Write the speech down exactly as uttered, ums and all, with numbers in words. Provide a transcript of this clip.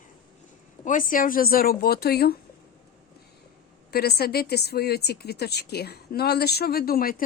Ось я вже за роботою. Пересадити свої ці квіточки. Ну, але що ви думаєте?